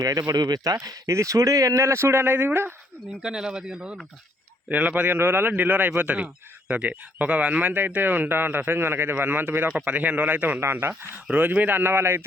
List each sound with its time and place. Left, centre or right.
0.8 s speech: right
3.2 s speech: centre
4.7 s speech: right
5.1 s speech: right
9.1 s speech: right
9.6 s speech: right
10.6 s speech: right
11.3 s speech: right
11.8 s speech: right